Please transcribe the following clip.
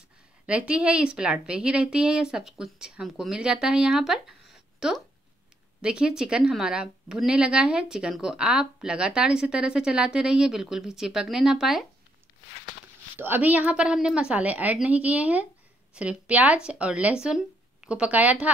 रहती है, इस प्लाट पे ही रहती है, ये सब कुछ हमको मिल जाता है यहाँ पर। तो देखिए चिकन हमारा भुनने लगा है। चिकन को आप लगातार इसी तरह से चलाते रहिए, बिल्कुल भी चिपकने ना पाए। तो अभी यहाँ पर हमने मसाले ऐड नहीं किए हैं, सिर्फ प्याज और लहसुन को पकाया था।